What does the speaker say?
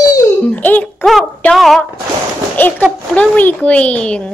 It's got dark. It's a bluey green.